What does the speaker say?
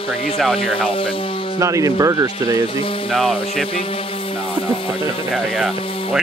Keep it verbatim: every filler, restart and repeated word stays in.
He's out here helping. He's not eating burgers today, is he? No, Shippy? No, no. Yeah, yeah. Wait.